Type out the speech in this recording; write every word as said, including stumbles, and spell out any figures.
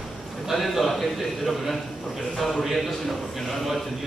Está yendo la gente, espero que no es porque lo está aburriendo, sino porque nos hemos extendido.